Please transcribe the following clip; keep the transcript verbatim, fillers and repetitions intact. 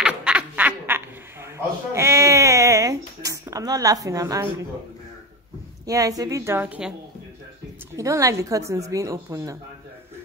I was trying to Hey, I'm not laughing, I'm angry. Yeah, it's a bit dark here. You don't like the curtains being open now.